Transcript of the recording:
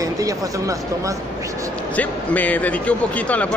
Ya fue a hacer unas tomas. Sí, me dediqué un poquito a la parte.